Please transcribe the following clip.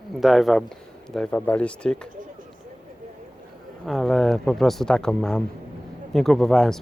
Daiwa Ballistic, ale po prostu taką mam. Nie kupowałem.